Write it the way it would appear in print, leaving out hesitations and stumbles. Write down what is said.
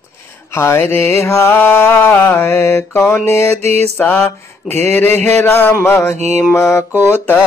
हाय रे हाय कौने दिशा घेरे हे रामा हिमा को।